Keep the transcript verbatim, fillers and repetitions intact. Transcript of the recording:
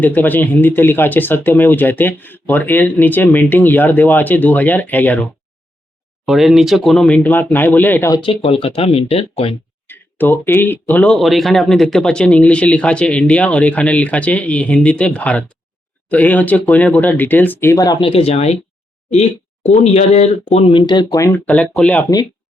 দেখতে পাচ্ছেন হিন্দিতে লেখা আছে সত্যমেব জয়তে, আর এর নিচে মিন্টিং ইয়ার দেওয়া আছে দু হাজার এগারো, আর এর নিচে কোনো মিন্ট মার্ক নাই বলে এটা হচ্ছে কলকাতা মিন্টের কয়েন। তো এই হলো। ওর এখানে আপনি দেখতে পাচ্ছেন ইংলিশে লেখা আছে ইন্ডিয়া, আর এখানে লেখা আছে হিন্দিতে ভারত। তো এই হচ্ছে কয়েনের গোটা ডিটেলস। এবার আপনাকে জানাই এই কোন ইয়ারের কোন মিন্টের কয়েন কালেক্ট করলে আপনি।